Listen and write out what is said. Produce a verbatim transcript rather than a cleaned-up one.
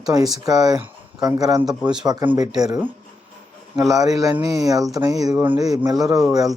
మొత్తం ఇసుక కంకర అంతా పోసి పక్కన పెట్టారు. లారీలన్నీ వెళ్తున్నాయి. ఇదిగోండి మిల్లరు.